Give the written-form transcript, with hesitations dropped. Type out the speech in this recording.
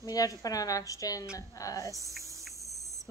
We have to put on oxygen.